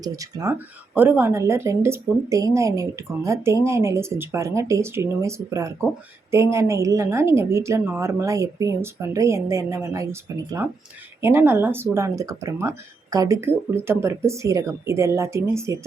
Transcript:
வச்சுக்கலாம். ஒரு வாணலில் 2 ஸ்பூன் தேங்காய் எண்ணெய் விட்டுக்கோங்க. தேங்காய் எண்ணெயில் செஞ்சு பாருங்கள், டேஸ்ட் இன்னுமே சூப்பராக இருக்கும். தேங்காய் எண்ணெய் இல்லைன்னா நீங்கள் வீட்டில் நார்மலாக எப்பயும் யூஸ் பண்ணுற எந்த எண்ணெய் வேணால் யூஸ் பண்ணிக்கலாம். எண்ணெய் நல்லா சூடானதுக்கப்புறமா கடுகு, உளுத்தம்பருப்பு, சீரகம் இது எல்லாத்தையுமே சேர்த்து.